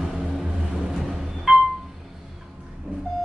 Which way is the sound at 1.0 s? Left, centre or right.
Centre.